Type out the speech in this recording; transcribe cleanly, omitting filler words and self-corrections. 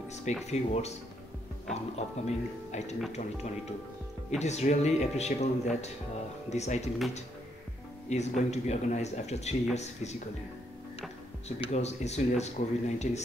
Speak few words on upcoming ITmeet 2022. It is really appreciable that this IT Meet is going to be organized after 3 years physically. So because as soon as COVID-19